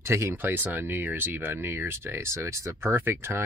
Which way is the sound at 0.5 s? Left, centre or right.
Right.